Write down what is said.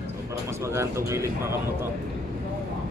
So, para mas magaan tumilig mga kamoto.